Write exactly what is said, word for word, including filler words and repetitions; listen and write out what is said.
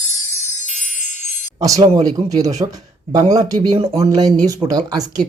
আসসালামু আলাইকুম প্রিয় দর্শক, Bangla Tribune online news portal আজকে।